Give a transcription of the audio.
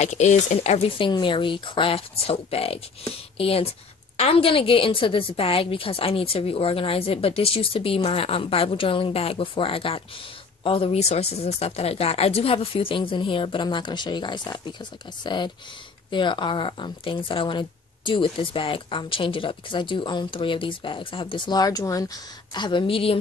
Is an Everything Merry craft tote bag, and I'm gonna get into this bag because I need to reorganize it, but this used to be my Bible journaling bag before I got all the resources and stuff that I got. I do have a few things in here, but I'm not going to show you guys that because, like I said, there are things that I want to do with this bag, change it up, because I do own three of these bags. I have this large one, I have a medium